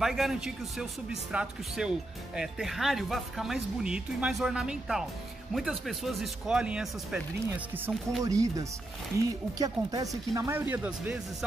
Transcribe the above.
Vai garantir que o seu substrato, que o seu terrário vai ficar mais bonito e mais ornamental. Muitas pessoas escolhem essas pedrinhas que são coloridas e o que acontece é que na maioria das vezes